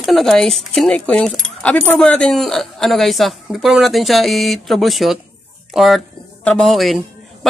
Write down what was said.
Ito na guys, chinek ko yung before mo natin, ano guys, before mo natin siya i-troubleshoot or trabahuin.